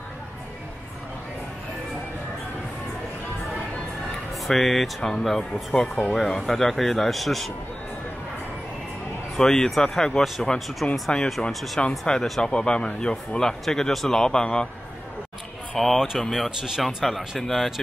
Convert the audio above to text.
非常的不错口味啊，大家可以来试试。所以在泰国喜欢吃中餐又喜欢吃湘菜的小伙伴们有福了，这个就是老板啊。好久没有吃湘菜了，现在这。